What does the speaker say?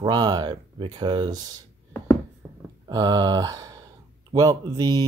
Because, well, the